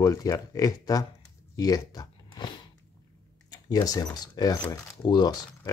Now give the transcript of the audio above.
Voltear esta y esta. Y hacemos R, U2,